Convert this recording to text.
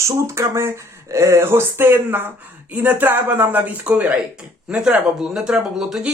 Шутками, гостинна, і не треба нам на військові рейки. Не треба було тоді.